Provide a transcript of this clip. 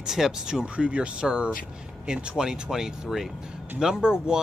Tips to improve your serve in 2023. Number one.